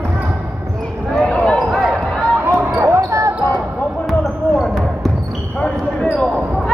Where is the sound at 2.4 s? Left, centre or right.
Right.